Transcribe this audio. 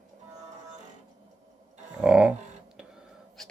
O.